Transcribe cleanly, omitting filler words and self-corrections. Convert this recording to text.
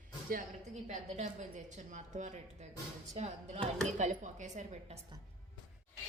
జాగ్రత్తగా ఈ పెద్ద డబ్బాలు తెచ్చాను మా అత్తవారి ఇంటి దగ్గర నుంచి. అందులో అన్నీ కలిపి ఒకేసారి పెట్టేస్తాను.